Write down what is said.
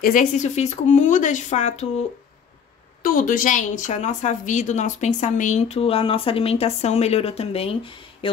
Exercício físico muda, de fato, tudo, gente. A nossa vida, o nosso pensamento, a nossa alimentação melhorou também. Eu